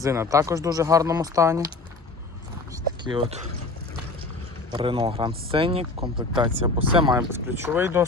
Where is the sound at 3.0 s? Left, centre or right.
Centre.